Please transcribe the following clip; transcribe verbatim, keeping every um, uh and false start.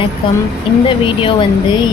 வணக்கம். இந்த வீடியோ வந்து.